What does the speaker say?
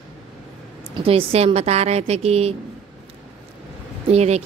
तो इससे हम बता रहे थे कि ये देखिए।